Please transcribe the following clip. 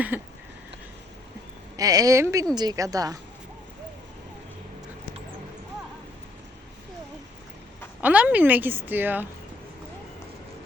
Mi binecek Ada? Ona mı binmek istiyor?